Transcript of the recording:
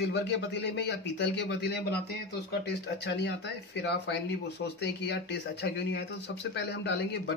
Silver के पतीले में या पीतल के पतीले में बनाते हैं तो उसका टेस्ट अच्छा नहीं आता है। फिर आप फाइनली वो सोचते हैं कि यार टेस्ट अच्छा क्यों नहीं आया। तो सबसे पहले हम डालेंगे।